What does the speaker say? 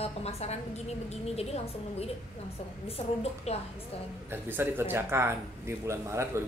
Pemasaran begini-begini, jadi langsung nunggu ide, langsung diseruduk lah istilahnya. Dan bisa dikerjakan di bulan Maret.